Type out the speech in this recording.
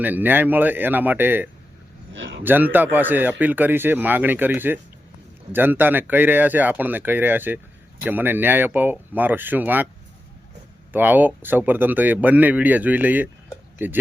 ન્યાય મળે એના માટે જનતા પાસે અપીલ કરી છે, માગણી કરી છે. જનતાને કહી રહ્યા છે, આપણને કહી રહ્યા છે કે મને ન્યાય અપાવો, મારો શું વાંક? તો આવો સૌપ્રથમ તો એ બંને વિડીયો જોઈ લઈએ કે જે.